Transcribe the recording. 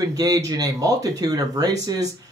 Engage in a multitude of races.